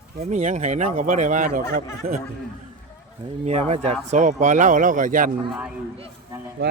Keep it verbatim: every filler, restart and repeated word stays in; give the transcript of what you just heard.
ว่ามีหยังให้นั่งก็บ่ได้ว่าดอกครับ เมียมาจากสปปลาวเราก็ยัน ว่า